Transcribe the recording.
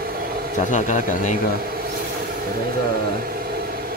假设给它改成一个。